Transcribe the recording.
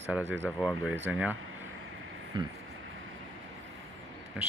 Zaraz je zawołam do jedzenia. Jeszcze